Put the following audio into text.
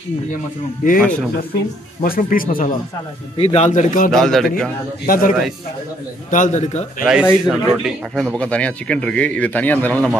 ये mushroom piece masala, ये दाल तड़का, தால் தடுக்கா, दाल तड़का, दाल तड़का, rice and roti. ஆக்சுவலாக இந்த பக்கம் தனியாக சிக்கன் இருக்குது. இது தனியாக இருந்தனால நம்ம.